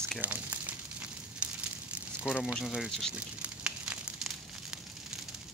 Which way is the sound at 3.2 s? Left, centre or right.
Centre.